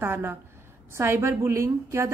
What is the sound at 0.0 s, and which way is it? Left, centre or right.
A woman's voice, right.